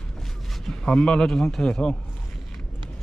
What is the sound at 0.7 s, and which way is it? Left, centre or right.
Speech, centre.